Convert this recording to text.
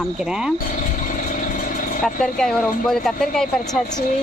காமிக்கிறேன். கத்தரிக்காய் ஒரு 9 கத்தரிக்காய் பறிச்சாச்சு.